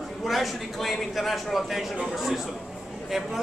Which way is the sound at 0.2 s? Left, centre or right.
Centre.